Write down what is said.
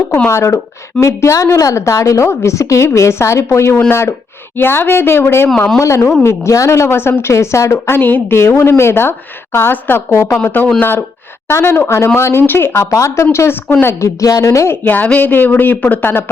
కుమారుడు మిద్యానుల దాడిలో విసికి వేసారిపోయి ఉన్నాడు. యావే దేవుడే మమ్ములను మిద్యానుల వశం చేశాడు అని దేవుని మీద కాస్త కోపముతో ఉన్నారు. తనను అనుమానించి అపార్థం చేసుకున్న గిద్యోనునే యావే దేవుడు ఇప్పుడు తన